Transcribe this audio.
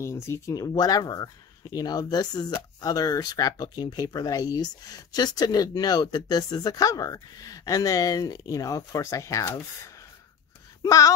You can, whatever. You know, this is other scrapbooking paper that I use just to note that this is a cover. And then, you know, of course I have my